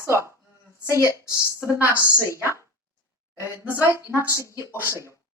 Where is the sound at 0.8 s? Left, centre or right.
Left.